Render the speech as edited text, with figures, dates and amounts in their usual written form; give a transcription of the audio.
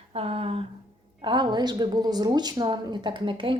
А лиш би було зручно, так м'якенько.